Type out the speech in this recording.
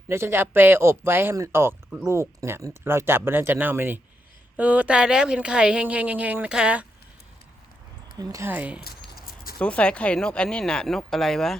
เดี๋ยวฉันจะเอาไปอบไว้ให้มันออกลูกเนี่ย เราจับมันแล้วจะเน่าไหมนี่ เออตายแล้วเห็นไข่แห้งๆแห้งๆนะคะ เห็นไข่ สงสัยไข่นกอันนี้นะนกอะไรวะ